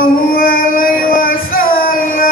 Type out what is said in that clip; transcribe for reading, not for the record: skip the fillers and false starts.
Alaihi wasallam.